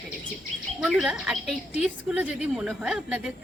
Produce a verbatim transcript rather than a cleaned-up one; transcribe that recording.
পেরেছি। বন্ধুরা, আর এই টিপসগুলো যদি মনে হয় আপনাদের।